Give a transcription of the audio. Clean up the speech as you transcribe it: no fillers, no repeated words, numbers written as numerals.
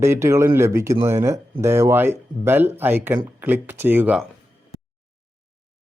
അപ്ഡേറ്റുകളും ലഭിക്കുന്നതിന് ദയവായി bell icon click ചെയ്യുക.